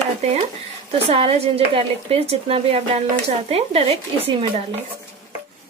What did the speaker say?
चाहते हैं तो सारा ginger garlic paste जितना भी आप डालना चाहते हैं डायरेक्ट इसी में डालें।